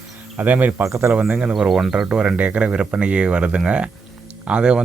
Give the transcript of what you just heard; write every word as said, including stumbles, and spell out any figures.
அதேமாதிரி பக்கத்தில் வந்துங்க இந்த ஒரு ஒன்றரை டு ரெண்டு ஏக்கரை விற்பனைக்கு வருதுங்க. அதை வந்து.